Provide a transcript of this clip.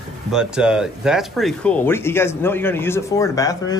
But that's pretty cool. What do you guys know what you're going to use it for in the bathroom?